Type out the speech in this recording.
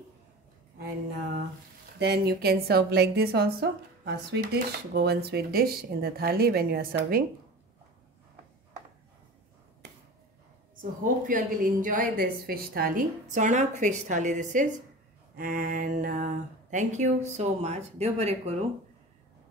And then you can serve like this also, a sweet dish, Goan sweet dish in the thali when you are serving. So hope you all will enjoy this fish thali, Chonak fish thali this is. And thank you so much. Dev bare karu.